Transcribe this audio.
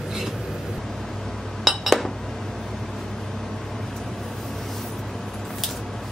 (no speech)